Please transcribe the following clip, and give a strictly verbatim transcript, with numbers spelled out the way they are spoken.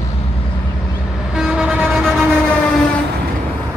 (no speech)